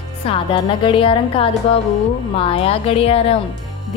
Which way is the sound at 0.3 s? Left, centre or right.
Centre.